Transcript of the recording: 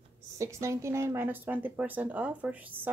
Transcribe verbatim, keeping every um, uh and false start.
six ninety-nine minus twenty percent off for